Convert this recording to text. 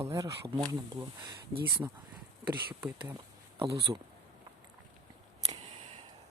Шпалера, щоб можна було дійсно прищепити лозу.